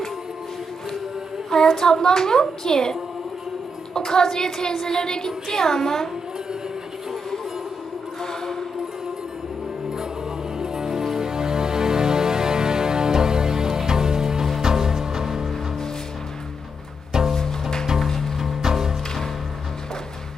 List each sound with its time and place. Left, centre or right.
1.6 s a woman's voice: centre
1.9 s a child's voice: left
8.2 s music: centre
10.6 s music: centre
17.1 s music: centre
17.3 s music: centre
18.3 s music: centre